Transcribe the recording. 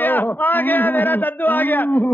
आ गया मेरा दद्दू आ गया।